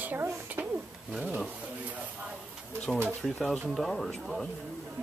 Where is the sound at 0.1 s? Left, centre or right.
Right.